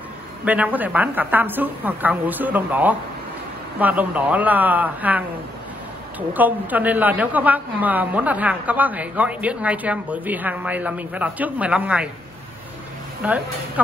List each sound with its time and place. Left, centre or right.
0.5 s a woman's voice: centre
13.2 s a woman's voice: centre